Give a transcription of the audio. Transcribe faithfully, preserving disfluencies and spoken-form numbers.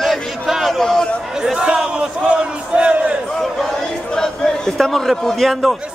Mexicanos, estamos con ustedes. Estamos repudiando.